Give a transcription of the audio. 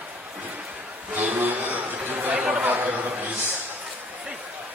ദയവ് ചെയ്ത് തിക്കും തിരക്കുണ്ടാക്കരുത്, പ്ലീസ്.